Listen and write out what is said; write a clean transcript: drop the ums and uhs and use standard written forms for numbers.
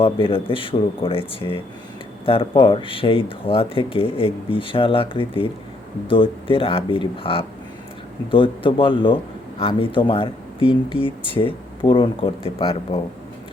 বেরোতে শুরু করেছে। তারপর সেই ধোঁয়া থেকে এক বিশাল আকৃতির দৈত্যের আবির্ভাব। দৈত্য বলল, আমি তোমার তিনটি ইচ্ছে পূরণ করতে পারবো।